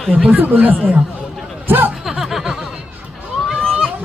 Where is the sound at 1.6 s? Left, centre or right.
Right.